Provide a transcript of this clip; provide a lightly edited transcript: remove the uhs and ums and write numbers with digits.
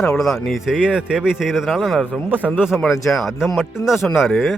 அவ்வளவுதான். நீ சேவை செய்யறதுனால நான் ரொம்ப சந்தோஷம் அடைஞ்சேன், அதை மட்டும்தான் சொன்னாரு.